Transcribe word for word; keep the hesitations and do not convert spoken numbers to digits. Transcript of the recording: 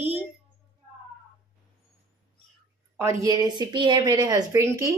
और ये रेसिपी है मेरे हस्बैंड की।